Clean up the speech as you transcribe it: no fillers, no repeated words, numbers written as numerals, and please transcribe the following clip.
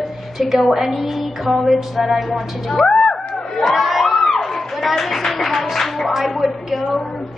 To go any college that I wanted to go. When I was in high school, I would go.